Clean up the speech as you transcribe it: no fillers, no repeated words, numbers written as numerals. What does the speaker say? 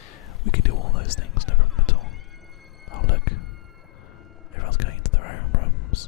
We can do all those things, no problem at all. Oh look, everyone's going into their own rooms.